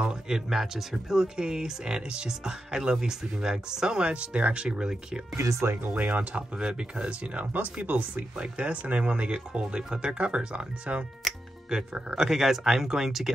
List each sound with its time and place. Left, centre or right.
0.0 s speech: centre
0.5 s speech: centre; by 4.6 s right
4.6 s speech: centre
5.4 s speech: right
5.9 s speech: right
6.6 s speech: centre
11.7 s speech: centre